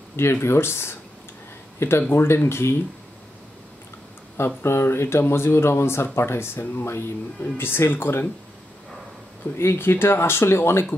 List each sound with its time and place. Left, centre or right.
0.1 s speech: left
4.6 s speech: left
9.6 s speech: left